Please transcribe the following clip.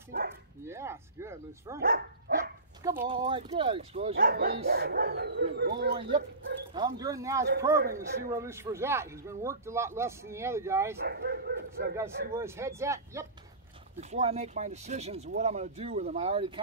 Yes, good, Lucifer. Yep. Good boy, good. Explosion release. Good boy, yep. All I'm doing now is probing to see where Lucifer's at. He's been worked a lot less than the other guys, so I've got to see where his head's at. Yep. Before I make my decisions what I'm going to do with him, I already kind